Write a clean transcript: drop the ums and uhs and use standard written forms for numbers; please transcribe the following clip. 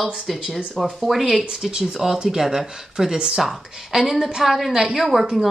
Stitches or 48 stitches altogether for this sock. And in the pattern that you're working